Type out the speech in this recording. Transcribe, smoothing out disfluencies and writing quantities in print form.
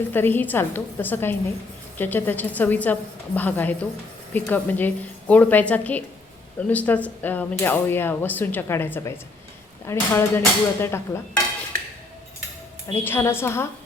तरीही चालतो, तसं काही नाही, ज्याच्या त्याच्या चवीचा भाग आहे तो. फिकं म्हणजे गोड प्यायचा की नुसताच म्हणजे या वस्तूंच्या काढायचा प्यायचा. आणि हळद आणि गूळ आता टाकला आणि छान असा हा.